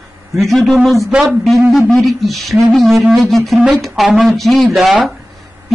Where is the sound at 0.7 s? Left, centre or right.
Centre.